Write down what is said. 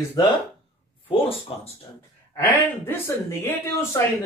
Is the force constant, and this negative sign.